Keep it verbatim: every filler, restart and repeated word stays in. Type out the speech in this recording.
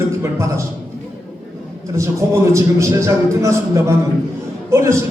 느낌을 받았습니다. 그래서 고모는 지금 세상을 떠났습니다만은 어렸을.